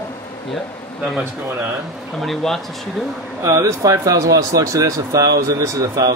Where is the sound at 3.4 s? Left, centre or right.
Right.